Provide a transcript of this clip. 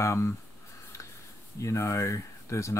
You know, there's an